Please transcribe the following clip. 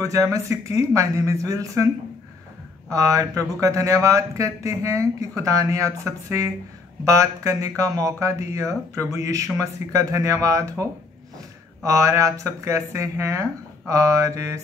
जय मसीह की। My name is Wilson और प्रभु का धन्यवाद करते हैं कि खुदा ने आप सबसे बात करने का मौका दिया। प्रभु यीशु मसीह का धन्यवाद हो। और आप सब कैसे हैं? और।